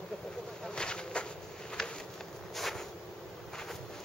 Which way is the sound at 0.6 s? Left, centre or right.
Centre.